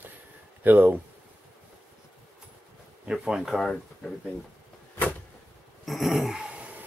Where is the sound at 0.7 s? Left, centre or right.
Right.